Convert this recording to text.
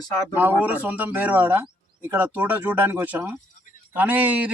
మా ఊరు సొంతం బేరువాడ. ఇక్కడ తోట చూడడానికి వచ్చాము. కానీ ఇది.